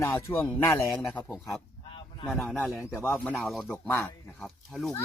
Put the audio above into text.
นาวช่วงหน้าแล้งนะครับผมครับ หน้าหนาวหน้าแล้งแต่ว่ามะนาวเราดกมากนะครับ ถ้าลูก